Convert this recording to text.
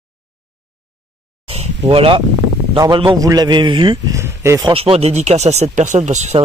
Voilà, normalement vous l'avez vu. Et franchement, dédicace à cette personne parce que ça